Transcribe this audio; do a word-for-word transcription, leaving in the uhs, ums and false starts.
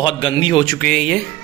बहुत गंदी हो चुके हैं ये।